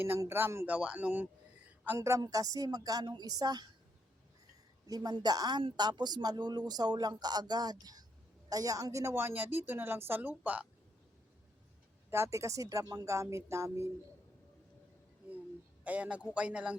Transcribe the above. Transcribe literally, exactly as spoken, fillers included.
Ng drum, gawa nung ang drum kasi magkanong isa? Limandaan, tapos malulusaw lang kaagad. Kaya ang ginawa niya dito na lang sa lupa. Dati kasi drum ang gamit namin. Ayan. Kaya naghukay na lang.